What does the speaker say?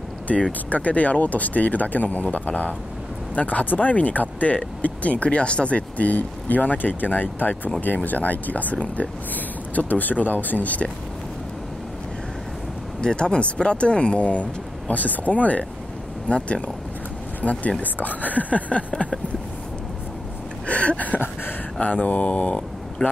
っていうきっかけでやろうとしているだけのものだから、なんか発売日に買って一気にクリアしたぜって言わなきゃいけないタイプのゲームじゃない気がするんで、ちょっと後ろ倒しにして。で、多分スプラトゥーンもわしそこまでなんていうんですか。